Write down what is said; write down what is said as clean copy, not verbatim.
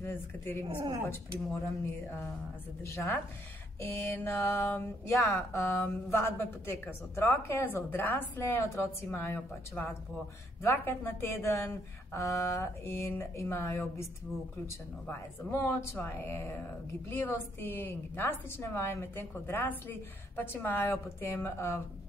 S katerimi smo pač primorani zadržati. In ja, vadba poteka za otroke, za odrasle. Otroci imajo pač vadbo dvakrat na teden in imajo v bistvu vključeno vaje za moč, vaje gibljivosti in gimnastične vaje, medtem ko odrasli pač imajo potem.